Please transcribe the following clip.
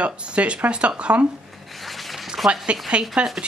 Searchpress.com. It's quite thick paper, which